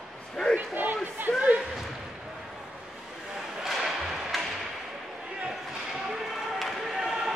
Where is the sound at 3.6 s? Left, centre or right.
Centre.